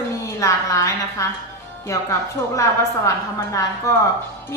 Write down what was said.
มีหลากหลายนะคะ เกี่ยวกับโชคลาภวัดสวรรค์ธรรมดาก็มี